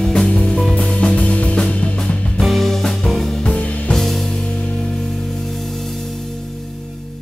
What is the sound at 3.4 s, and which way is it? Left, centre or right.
Music, left.